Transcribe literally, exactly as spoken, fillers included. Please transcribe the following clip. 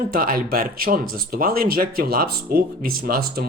Та Альберт Чон заснували Injective Labs у дві тисячі вісімнадцятому.